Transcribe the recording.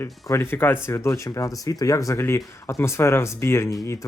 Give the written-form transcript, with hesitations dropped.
Кваліфікацію до чемпіонату світу. Як взагалі атмосфера в збірній і